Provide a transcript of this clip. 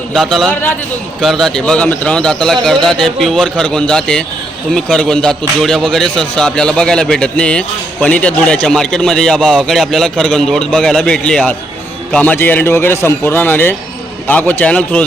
दाताला? करदाते. बघा मित्रांनो, दाताला करदाते, प्युअर खरगोन जाते. तुम्ही खरगोन जातो जोड्या वगैरे सहसा आपल्याला बघायला भेटत नाही, पण इथे धुळ्याच्या मार्केटमध्ये या भावाकडे आपल्याला खरगोन जोड बघायला भेटली आज. कामाची गॅरंटी वगैरे संपूर्ण राहणार आहे. आको चॅनल थ्रू.